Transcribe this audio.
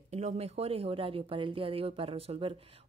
Los mejores horarios para el día de hoy para resolver